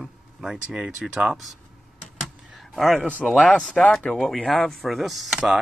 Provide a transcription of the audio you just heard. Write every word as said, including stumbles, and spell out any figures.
nineteen eighty-two Topps. All right, this is the last stack of what we have for this side.